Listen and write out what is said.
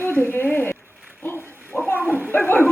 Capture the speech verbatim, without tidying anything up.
되게 어, 아이고 아이고 아이고 아이고.